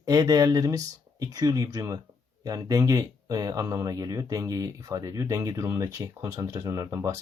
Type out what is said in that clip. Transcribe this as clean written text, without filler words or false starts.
E değerlerimiz equilibrium'u, yani denge anlamına geliyor. Dengeyi ifade ediyor. Denge durumundaki konsantrasyonlardan bahsediyor.